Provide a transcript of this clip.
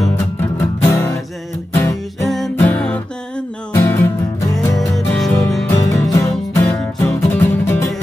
Eyes and ears and mouth and nose, head and shoulders, knees and toes, knees and toes.